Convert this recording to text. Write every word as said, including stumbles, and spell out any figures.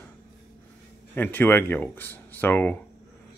and two egg yolks. So.